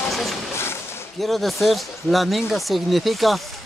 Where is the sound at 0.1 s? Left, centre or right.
Centre.